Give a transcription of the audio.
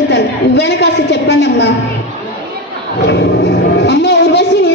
నువ్వైనా కాస్త చెప్పండి అమ్మా. అమ్మ ఊర్వశి.